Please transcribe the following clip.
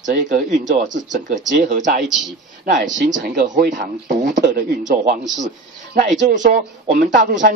这个运作是整个结合在一起，那也形成一个非常独特的运作方式。那也就是说，我们大肚山。